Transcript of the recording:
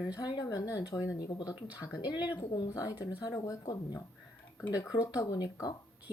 사려면은 저희는 이거보다 좀 작은 1190 사이즈를 사려고 했거든요. 근데 그렇다 보니까.